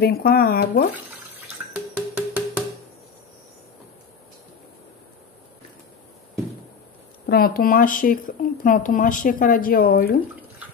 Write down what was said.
Vem com a água. Pronto, uma xícara de óleo.